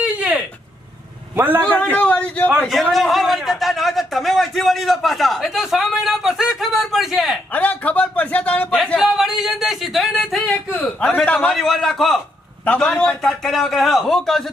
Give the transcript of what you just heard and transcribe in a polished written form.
છે. મને લાગે છે હું વળી ગયો. એ તો હો વળી જતા ના હોય તો તમે વહીથી વળી દો પાછા. એ તો 100 મહિના પછી ખબર પડશે. અરે ખબર પડશે તાણે પડશે. એટલો વળી જાય ને સીધોય નહીં થઈ એક. તમે તમારી વાર રાખો. પંચાયત કર્યા વગર હેડો. હું કહું છું.